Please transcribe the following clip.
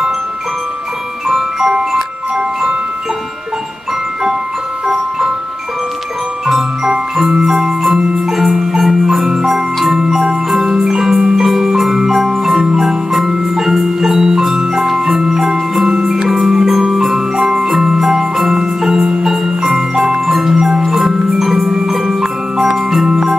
(no speech)